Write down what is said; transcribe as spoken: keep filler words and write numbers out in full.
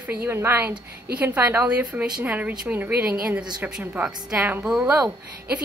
For you in mind. You can find all the information how to reach me in a reading in the description box down below. If you